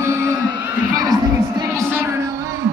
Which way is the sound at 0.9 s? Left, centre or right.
Right.